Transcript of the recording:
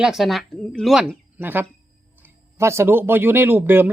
ลักษณะล้วนนะครับ วัสดุบ่อยู่ในรูปเดิม